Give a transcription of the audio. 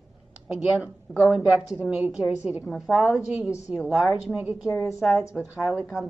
Again, going back to the megakaryocytic morphology, you see large megakaryocytes with highly